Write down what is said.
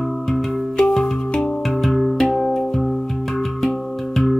(no speech)